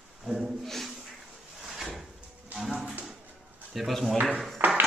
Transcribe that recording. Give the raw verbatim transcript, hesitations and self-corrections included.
T'avais pas son relais.